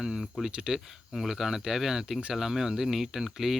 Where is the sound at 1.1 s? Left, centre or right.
Centre.